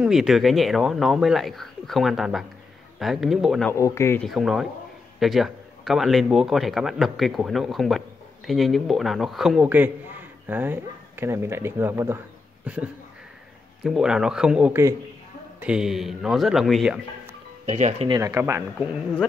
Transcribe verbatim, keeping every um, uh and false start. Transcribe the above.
Vì từ cái nhẹ đó nó mới lại không an toàn bằng. Đấy, những bộ nào ok thì không nói, được chưa? Các bạn lên búa có thể các bạn đập cây cối nó cũng không bật. Thế nhưng những bộ nào nó không ok, đấy, cái này mình lại để ngược mất rồi. Những bộ nào nó không ok thì nó rất là nguy hiểm, đấy chưa? Thế nên là các bạn cũng rất.